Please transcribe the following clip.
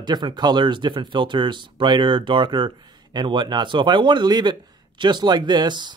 Different colors, different filters, brighter, darker, and whatnot. So if I wanted to leave it just like this,